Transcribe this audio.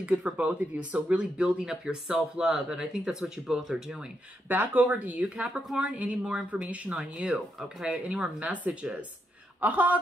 Good for both of you. So really building up your self-love. And I think that's what you both are doing. Back over to you, Capricorn. Any more information on you? Okay. Any more messages? Oh,